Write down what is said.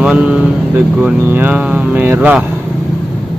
Begonia merah.